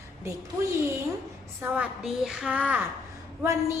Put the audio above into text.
เด็กผู้หญิง สวัสดีค่ะ วันนี้